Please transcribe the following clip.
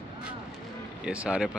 ये सारे।